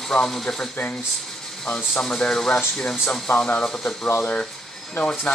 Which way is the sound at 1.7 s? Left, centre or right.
Centre.